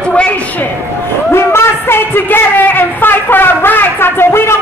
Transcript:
Situation. We must stay together and fight for our rights until we don't.